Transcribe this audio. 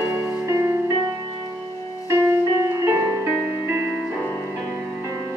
(no speech)